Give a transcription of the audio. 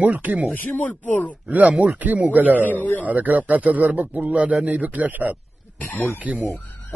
مول كيمو. ماشي مول بولو. لا مول كيمو قال هذاك لا بقى تضربك والله لا نيبك لا شحال. مول كيمو.